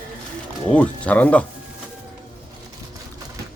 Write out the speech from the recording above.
오, 잘한다.